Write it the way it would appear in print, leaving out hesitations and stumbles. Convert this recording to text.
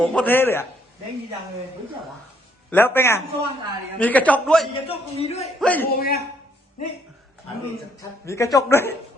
โคตรเท่เลยอะ เด้งดีจังเลย แล้วเป็นไง สว่างตาเลย มีกระจกด้วย มีกระจกตรงนี้ด้วย เฮ้ย โอ้ยไงนี่ มีกระจกด้วย